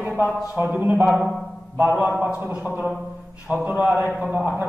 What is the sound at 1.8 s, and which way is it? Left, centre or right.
A man's voice, right.